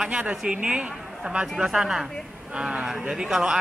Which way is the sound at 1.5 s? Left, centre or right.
Centre.